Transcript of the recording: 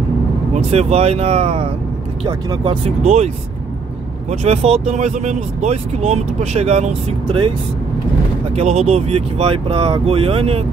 Quando você vai aqui na 452, quando tiver faltando mais ou menos 2 km para chegar na 153, aquela rodovia que vai para Goiânia.